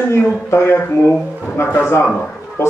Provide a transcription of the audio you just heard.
Czynił tak, jak mu nakazano.